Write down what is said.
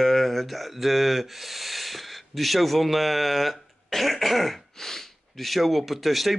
De show van de show op het.